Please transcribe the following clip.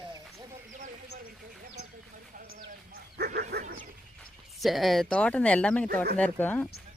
தோட்டம் தான் எல்லாமே இங்கே தோட்டம் தான் இருக்கும்.